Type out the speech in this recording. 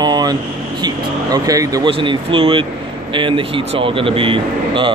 On heat, okay? There wasn't any fluid, and the heat's all gonna be